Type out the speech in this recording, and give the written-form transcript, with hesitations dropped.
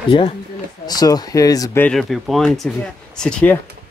Yeah. So here is a better viewpoint if you sit here.